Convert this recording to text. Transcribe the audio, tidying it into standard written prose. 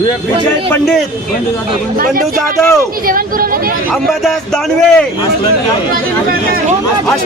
Vijay Pandit, Bandu Jadhav, जेवण पुरवलं ते. अंबादास दानवे.